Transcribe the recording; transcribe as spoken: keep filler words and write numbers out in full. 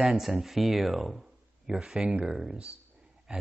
Sense and feel your fingers.